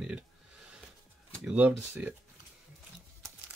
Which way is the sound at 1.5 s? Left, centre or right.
Right.